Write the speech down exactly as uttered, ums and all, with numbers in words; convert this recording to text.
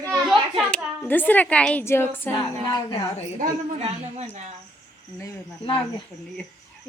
दुसरं काही जोक सांगा. नाव घ्या. गाणं म्हणा. नाही. नाव घ्या.